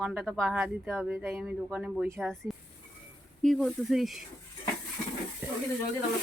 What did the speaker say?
দোকানটা তো পাহারা দিতে হবে, তাই আমি দোকানে বসে আছি। কি করতেছিস?